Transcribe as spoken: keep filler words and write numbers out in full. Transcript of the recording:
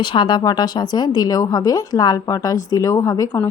সাদা পটাশ আছে দিলেও হবে, লাল পটাশ দিলেও হবে, কোনো।